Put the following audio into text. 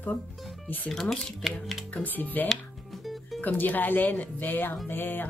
Pomme. Et c'est vraiment super. Comme c'est vert. Comme dirait Alain, vert, vert.